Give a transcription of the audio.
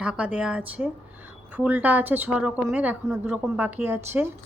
ঢাকা দেওয়া আছে। ফুলটা আছে 6 রকমের, এখনও 2 রকম বাকি আছে।